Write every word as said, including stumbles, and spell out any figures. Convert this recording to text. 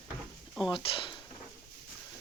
От.